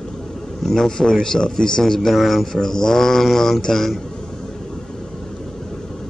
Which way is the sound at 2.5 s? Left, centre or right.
Centre.